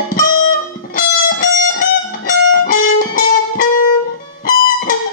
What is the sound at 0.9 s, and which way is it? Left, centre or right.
Music, left.